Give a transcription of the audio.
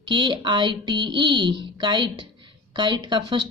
KITE, kite. Kite का first